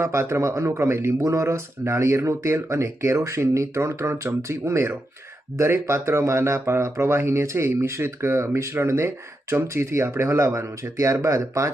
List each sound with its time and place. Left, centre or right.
0.0 s speech: right